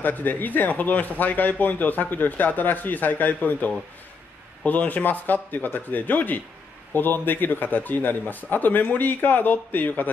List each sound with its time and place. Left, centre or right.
0.0 s speech: left